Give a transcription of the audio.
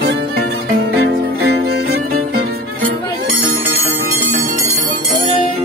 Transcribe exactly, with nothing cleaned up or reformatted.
(no speech)